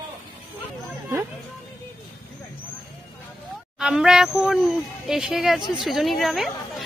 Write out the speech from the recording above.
আমরা এখন এসে গেছি সৃজনী গ্রামে।